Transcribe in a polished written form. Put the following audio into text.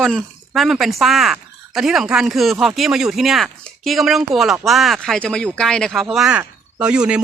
คนบ้านมันเป็นฝ้าแต่ที่สำคัญคือพอกี้มาอยู่ที่เนี่ยกี้ก็ไม่ต้องกลัวหรอกว่าใครจะมาอยู่ใกล้นะคะ เพราะว่าเราอยู่ใน